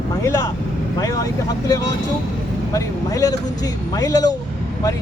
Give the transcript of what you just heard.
మహిళా వైవాహిక హక్కులే కావచ్చు, మరి మహిళల గురించి మహిళలు మరి.